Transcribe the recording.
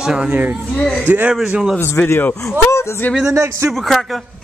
On here. Dude, everybody's gonna love this video. Woo! This is gonna be the next Super Cracker.